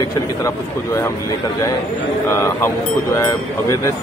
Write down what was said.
की तरफ उसको जो है हम लेकर जाएं, हम उसको जो है अवेयरनेस।